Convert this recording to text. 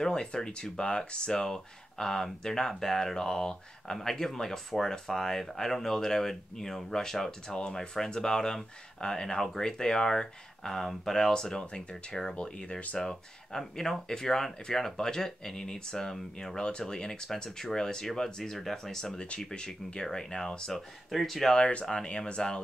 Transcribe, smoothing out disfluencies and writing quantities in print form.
They're only 32 bucks, so they're not bad at all. I'd give them like a 4 out of 5. I don't know that I would, you know, rush out to tell all my friends about them and how great they are, but I also don't think they're terrible either. So, you know, if you're on a budget and you need some, you know, relatively inexpensive true wireless earbuds, these are definitely some of the cheapest you can get right now. So $32 on Amazon.